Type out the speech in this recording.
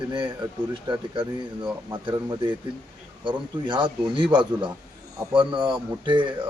Tourist त्या ठिकाणी माथेरानमध्ये येतील. परंतु ह्या दोन्ही बाजूला आपण मोठे